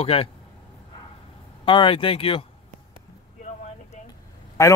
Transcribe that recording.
Okay. All right, thank you. You don't want anything? I don't.